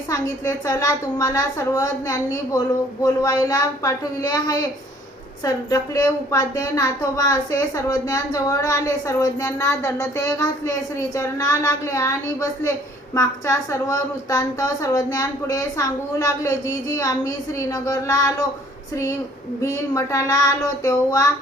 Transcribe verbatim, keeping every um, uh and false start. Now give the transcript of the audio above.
सांगितले, चला, तुम्हाला सर्वज्ञांनी बोल बोलवायला पाठविले आहे. सर डकले, उपाध्ये, नाथोबा असे सर्वज्ञांजवळ आले. सर्वज्ञांना दंडवते घातले, श्रीचरणा लागले आणि बसले. मागचा सर्व वृत्तांत सर्वज्ञांपुढे सांगू लागले. जी जी आम्ही श्रीनगरला आलो, श्री भील मठाला आलो तेव्हा.